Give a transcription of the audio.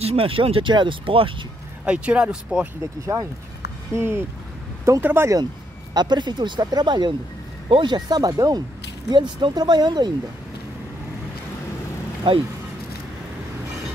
Desmanchando, já tiraram os postes. Aí tiraram os postes daqui já, gente. E estão trabalhando. A prefeitura está trabalhando. Hoje é sabadão e eles estão trabalhando ainda. Aí.